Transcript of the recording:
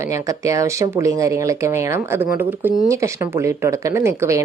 ഞങ്ങൾക്ക് അത്യാവശ്യം പുളിയും കാര്യങ്ങളൊക്കെ വേണം. അതുകൊണ്ട് ഒരു കുഞ്ഞു കഷ്ണം പുളി ഇട്ട് കൊടുക്കണ്ട. നിങ്ങൾക്ക്.